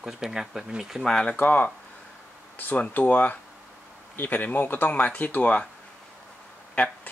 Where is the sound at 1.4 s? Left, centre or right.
Left.